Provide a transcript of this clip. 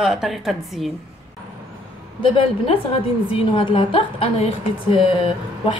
طريقه التزيين. دابا البنات غادي نزينوا هاد la tarte. أنا خديت واحد.